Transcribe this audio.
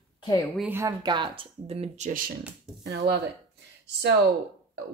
Okay, we have got the Magician, and I love it. So